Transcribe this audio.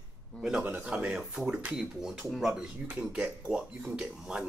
We're not gonna come here and fool the people and talk rubbish. You can get guap, you can get money.